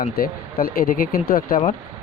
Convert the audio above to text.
তাহলে এদিকে কিন্তু একটা আমার।